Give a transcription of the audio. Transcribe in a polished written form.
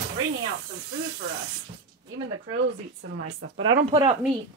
bringing out some food for us. Even the crows eat some of my stuff, but I don't put out meat.